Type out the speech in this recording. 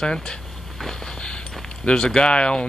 There's a guy on